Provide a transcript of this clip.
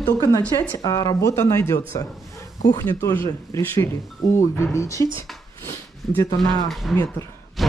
Только начать, а работа найдется. Кухню тоже решили увеличить где-то на метр.